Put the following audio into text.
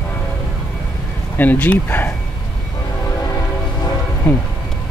And a Jeep.